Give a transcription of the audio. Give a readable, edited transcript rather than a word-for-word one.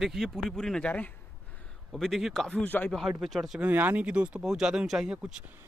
देखिए पूरी पूरी नज़ारे। अभी देखिए काफ़ी ऊंचाई पे हाइट पे चढ़ चुके हैं, यानी कि दोस्तों बहुत ज़्यादा ऊंचाई है, कुछ।